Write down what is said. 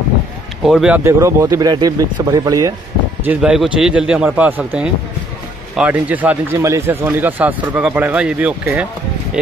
और भी आप देख रहे हो बहुत ही वैरायटी बिग से भरी पड़ी है। जिस भाई को चाहिए जल्दी हमारे पास आ सकते हैं। 8 इंची 7 इंची मलेशिया सोनी का 700 रुपये का पड़ेगा, ये भी ओके है।